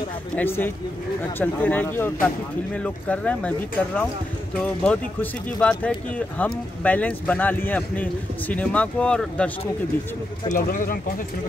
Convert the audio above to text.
ऐसे ही चलते रहेगी और काफ़ी फिल्में लोग कर रहे हैं, मैं भी कर रहा हूँ। तो बहुत ही खुशी की बात है कि हम बैलेंस बना लिए हैं अपनी सिनेमा को और दर्शकों के बीच में। तो लॉकडाउन के दौरान कौन सी फिल्म?